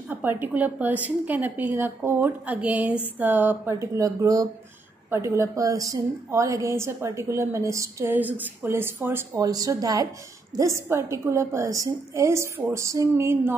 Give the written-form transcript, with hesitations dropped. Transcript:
A particular person can appeal in a court against the particular group, particular person, or against a particular minister's police force also, that this particular person is forcing me.